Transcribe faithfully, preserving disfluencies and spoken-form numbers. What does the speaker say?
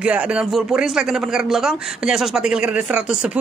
Dengan full puring slide depan ke belakang punya seratus empat puluh tiga dari seratus sepuluh.